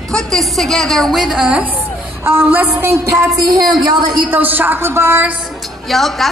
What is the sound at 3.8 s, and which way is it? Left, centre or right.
Speech, right.